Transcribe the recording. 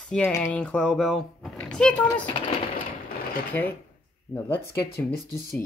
See ya, Annie and Clarabelle. See ya, Thomas. Okay, now let's get to Mr. C.